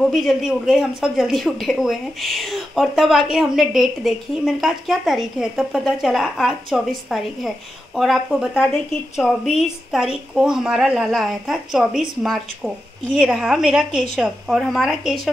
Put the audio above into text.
वो भी जल्दी उठ गए, हम सब जल्दी उठे हुए हैं। और तब आके हमने डेट देखी, मैंने कहा आज क्या तारीख है, तब पता चला आज 24 तारीख है। और आपको बता दें कि 24 तारीख को हमारा लाला आया था, 24 मार्च को। ये रहा मेरा केशव, और हमारा केशव।